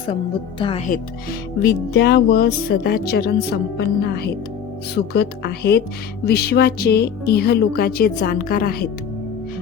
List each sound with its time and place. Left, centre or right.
0.6 s speech: centre